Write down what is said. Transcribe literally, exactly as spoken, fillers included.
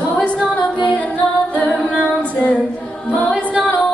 Always gonna be another mountain. I'm always gonna.